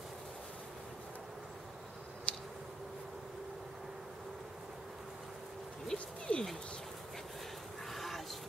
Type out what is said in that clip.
Richtig. Ah,